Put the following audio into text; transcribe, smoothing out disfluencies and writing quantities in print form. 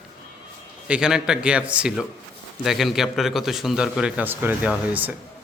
এখানে একটা গ্যাপ ছিল, দেখেন গ্যাপটারে কত সুন্দর করে কাজ করে দেওয়া হয়েছে।